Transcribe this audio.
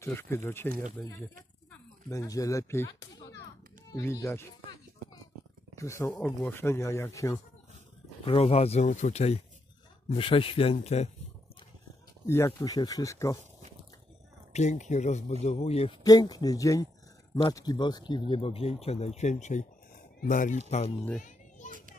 Troszkę do cienia będzie lepiej widać. Tu są ogłoszenia, jak się prowadzą tutaj msze święte i jak tu się wszystko pięknie rozbudowuje w piękny dzień Matki Boskiej Wniebowzięcia Najświętszej Marii Panny.